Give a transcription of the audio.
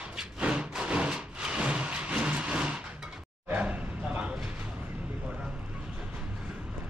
Ja, der er mange. Det er godt nok.